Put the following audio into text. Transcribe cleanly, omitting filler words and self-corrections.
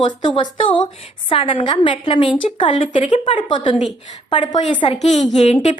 వస్తూ వస్తూ సడన్గా మెట్ల మించి కళ్ళు తిరిగి పడిపోతుంది. పడిపోయేసరికి ఏంటి?